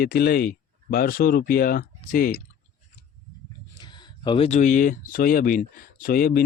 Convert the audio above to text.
લઈ 1200 રૂપિયા છે. હવે જોઈએ સોયાબીન. સોયાબીન.